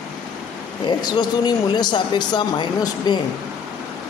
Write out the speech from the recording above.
X વસ્તુની મૂલ્ય સાપેક્ષતા -2.